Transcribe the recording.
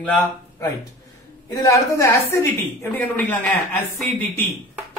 Right. இதுல அடுத்தது acidity எப்படி கண்டுபிடிக்கலாங்க? அசிடிட்டி.